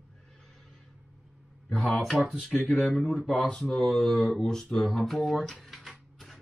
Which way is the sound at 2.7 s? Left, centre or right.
Centre.